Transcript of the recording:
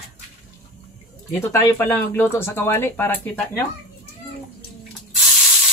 Dito tayo pala magluto sa kawali para kita nyo.